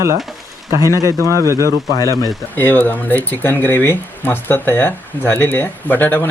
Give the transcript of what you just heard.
काही ना काही तुम्हाला वेगळं रूप पाहायला मिळतं. हे बघा म्हणजे चिकन ग्रेव्ही मस्त तयार झालेली आहे. बटाटा पण.